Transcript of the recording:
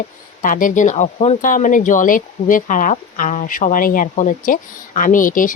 তাদের জন্য এখনকার মানে জলে খুবই খারাপ আর সবারই হেয়ার ফল হচ্ছে। আমি এটাই।